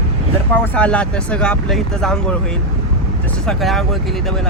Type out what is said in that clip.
जर पाऊस आला तर सगळं आपलं इथंच आंघोळ होईल. जसं सकाळी आंघोळ केली तर.